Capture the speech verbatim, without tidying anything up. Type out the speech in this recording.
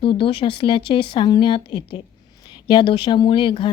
दोष असल्याचे सांगण्यात येते. या दोषामुळे.